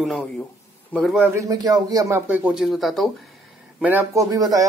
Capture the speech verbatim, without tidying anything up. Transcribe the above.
ना हुई हो, मगर वो एवरेज में क्या होगी, अब मैं आपको एक और चीज बताता हूँ। मैंने आपको अभी बताया।